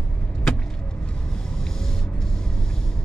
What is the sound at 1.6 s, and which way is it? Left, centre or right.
Vehicle, centre.